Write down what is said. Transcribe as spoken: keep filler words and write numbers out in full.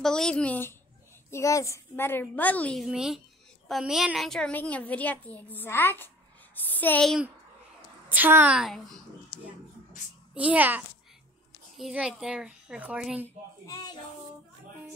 Believe me, you guys better believe me. But me and Nitro are making a video at the exact same time. Yeah. Yeah. He's right there recording. Hello.